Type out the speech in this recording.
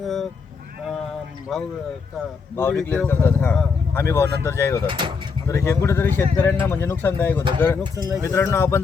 भाव भाव डिक्लेअर करतात. हा, हमी भाव नंतर जाहीर होतात. तर हे कुठेतरी शेतकऱ्यांना म्हणजे नुकसानदायक होतं. तर नुकसानदायक. मित्रांनो, आपण.